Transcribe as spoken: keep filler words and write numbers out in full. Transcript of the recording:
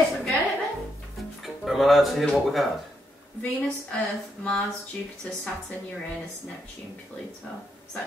So get it then. Am I allowed to hear what we've had? Venus, Earth, Mars, Jupiter, Saturn, Uranus, Neptune, Pluto. Is that